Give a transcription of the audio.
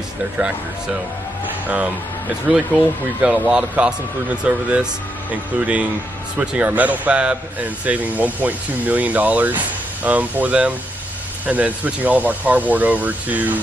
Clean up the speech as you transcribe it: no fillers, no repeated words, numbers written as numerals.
Their tractor. So it's really cool. We've done a lot of cost improvements over this, including switching our MetalFab and saving $1.2 million for them, and then switching all of our cardboard over to